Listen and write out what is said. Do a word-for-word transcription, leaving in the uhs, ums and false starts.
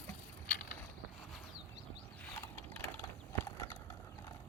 (no speech)